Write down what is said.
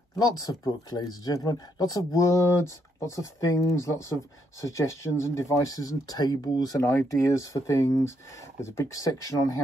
Lots of book, ladies and gentlemen. Lots of words, lots of things, lots of suggestions and devices and tables and ideas for things. There's a big section on how